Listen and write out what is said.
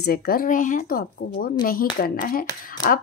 कर रहे हैं तो आपको वो नहीं करना है। आप।